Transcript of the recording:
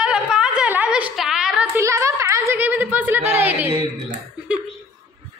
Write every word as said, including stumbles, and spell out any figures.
ପାଞ୍ଚ ହେଲା। ଏବେ ଷ୍ଟାର ଥିଲା ବା, ପାଞ୍ଚ କେମିତି ପଶିଲା ତୋର ଏଇଠି? ଥିଲା।